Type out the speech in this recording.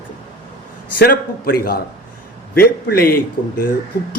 சிறப்பு பரிகாரம்: வேப்பிலையை கொண்டு புற்று.